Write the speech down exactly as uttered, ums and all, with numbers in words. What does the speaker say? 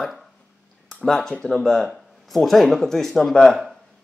Mark chapter number fourteen, look at verse number